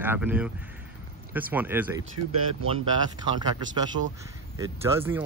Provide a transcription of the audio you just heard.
Avenue. This one is a 2-bed, 1-bath contractor special. It does need a